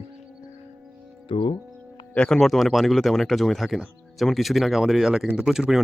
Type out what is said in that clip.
তো এখন বর্তমানে পানিগুলো তেমন একটা জমে থাকে না। যেমন কিছুদিন আগে আমাদের এই এলাকায় কিন্তু প্রচুর পরিমাণে।